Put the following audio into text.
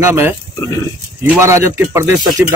में युवा राजद के प्रदेश सचिव।